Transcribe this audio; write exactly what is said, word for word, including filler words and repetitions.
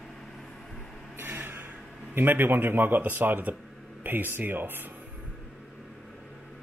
You may be wondering why I got the side of the P C off.